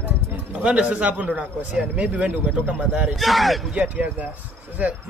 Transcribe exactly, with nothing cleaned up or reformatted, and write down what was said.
Afande, sasa hapo ndo nakosea. Ni maybe wewe ndio umetoka Mathare. Sisi tumekujia tear gas. Sasa.